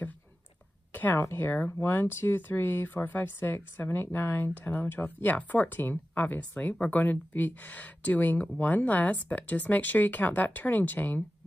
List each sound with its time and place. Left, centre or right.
0.9 s speech: left